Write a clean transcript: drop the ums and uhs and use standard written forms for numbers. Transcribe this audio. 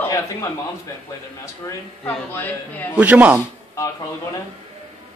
Yeah, I think my mom's band played their Masquerade. Probably, yeah. Who's your mom? Carly Bonan.